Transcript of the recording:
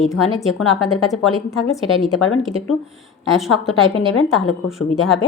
এই ধরনের যে কোনো আপনাদের কাছে পলিথিন থাকলে সেটাই নিতে পারবেন, কিন্তু একটু শক্ত টাইপের নেবেন, তাহলে খুব সুবিধা হবে।